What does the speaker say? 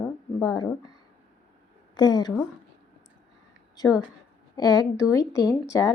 12, 13, 1, 2, 3, 4।